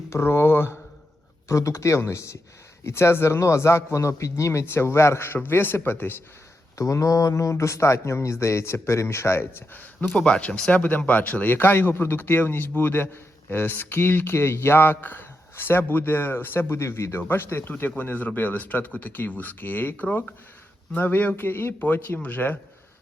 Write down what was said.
Про продуктивності. І це зерно, зак воно підніметься вверх, щоб висипатись, то воно, ну, достатньо, мені здається, перемішається. Ну, побачимо, все будемо бачили, яка його продуктивність буде, скільки, як, все буде в відео. Бачите, тут як вони зробили спочатку такий вузький крок на вивки, і потім вже.